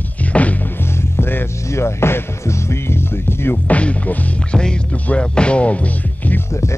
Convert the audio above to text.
Trigger. Last year I had to leave the heel figure, change the Ralph Lauren, keep the.